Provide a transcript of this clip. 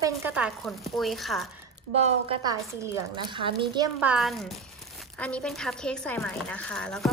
เป็นกระต่ายขนปุยค่ะ บอลกระต่ายสีเหลืองนะคะ medium bun อันนี้เป็นคัพเค้กใส่ไหมนะคะ แล้วก็